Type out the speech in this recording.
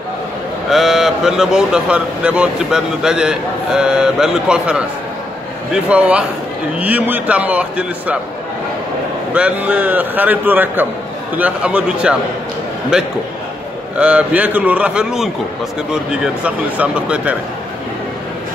Penda Mbow dafa demoon ci benn daje, benn conférence, di fa wax yii muy tàmm wax ci l'islam. Benn xaritu rakkam ku ñuy wax Amadou Thiam mbéj ko, bien que loolu rafetlu wuñ ko, parce que door jigéen sax l'islam daf koy tere.